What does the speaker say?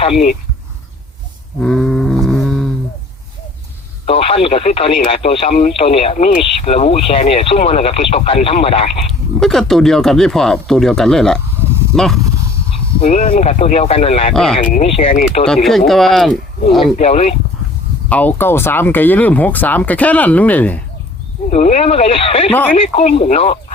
ทำนี่ ตัวฟันก็คือตัวนี้แหละ ตัวซ้ำตัวเนี่ย มีระบุแค่นี้ ซุมมันก็เป็นตัวกันธรรมดา มันก็ตัวเดียวกันนี่พ่อ ตัวเดียวกันเลยล่ะเนาะ เออ มันก็ตัวเดียวกันนั่นแหละ แต่หันมีแค่นี้ตัว ก็เพียงแต่ว่า เดียวเลย เอา 93 ก็อย่าลืม 63 ก็แค่นั้นนึงนี่ เออ มันก็ เนาะ อยู่ในกลุ่มเนาะ